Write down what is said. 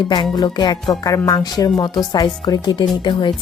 ব্যাঙগুলোকে এক প্রকার মাংসের মতো সাইজ করে কেটে নিতে হয়েছে।